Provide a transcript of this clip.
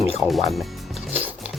มีของหวานไหม